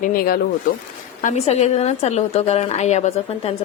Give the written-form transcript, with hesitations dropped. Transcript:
निघालो होतो. आम्ही सगळेजण चाललो होतो, कारण आई आबाचा पण त्यांचा.